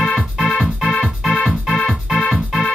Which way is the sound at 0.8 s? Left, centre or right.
Centre.